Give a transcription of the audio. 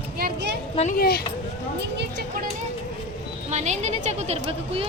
ಯಾರಿಗೆ? ನನಗೆ. ನಿಂಗೆ ಚೆಕ್ ಕೊಡೋನೆ? ಮನೆಯಿಂದನೇ ಚಾಕು ತರ್ಬೇಕು ಕುಯ್ಯೋ.